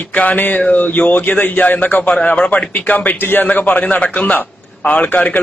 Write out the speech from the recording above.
പഠിക്കാൻ യോഗ്യത ഇല്ല എന്നൊക്കെ അവിടെ പഠിപ്പിക്കാൻ പറ്റില്ല എന്നൊക്കെ പറഞ്ഞ് നടക്കുന്ന ആൾക്കാർക്ക്.